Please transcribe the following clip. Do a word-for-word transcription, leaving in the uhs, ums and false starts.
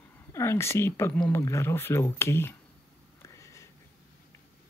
Ang sipag mo maglaro, Floki.